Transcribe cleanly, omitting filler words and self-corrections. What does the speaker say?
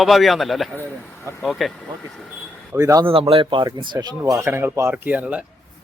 സ്വാഭാവികമാണല്ലോ അല്ലേ? ഓക്കെ. അപ്പോൾ ഇതാണ് നമ്മളെ പാർക്കിംഗ് സ്റ്റേഷൻ, വാഹനങ്ങൾ പാർക്ക് ചെയ്യാനുള്ള.